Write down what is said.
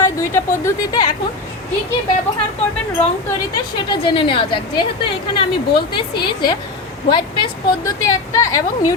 দুইটা পদ্ধতিতে। এখন কি কি ব্যবহার করবেন রং তৈরিতে সেটা জেনে নেওয়া যাক। যেহেতু এখানে আমি বলতেছি যে হোয়াইট পেস্ট পদ্ধতি একটা এবং।